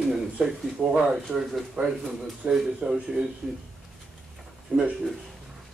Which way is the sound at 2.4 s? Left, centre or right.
Right.